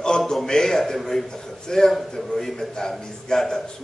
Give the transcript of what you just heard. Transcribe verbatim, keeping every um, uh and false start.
מאוד דומה, אתם רואים את החצר, אתם רואים את המסגד עצמו.